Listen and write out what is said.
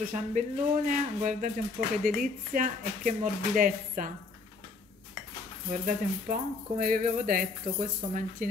Ciambellone, guardate un po' che delizia e che morbidezza. Guardate un po', come vi avevo detto, questo mantiene.